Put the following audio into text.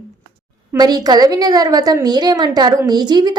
మరి ఈ కథ విన్న తర్వాత మీరేమంటారు? మీ జీవితం